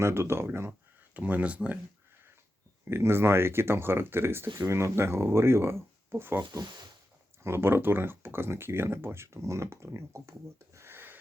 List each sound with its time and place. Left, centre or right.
0.0 s speech: right
1.1 s speech: right
2.9 s speech: right
7.4 s speech: right
10.8 s a sound: right